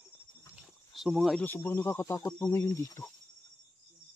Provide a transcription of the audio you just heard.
So mga idol, sobrang nakakatakot po ngayon dito.